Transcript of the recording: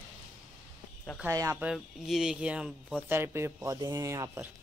रखा है यहाँ पर। ये देखिए, हम बहुत सारे पेड़ पौधे हैं यहाँ पर।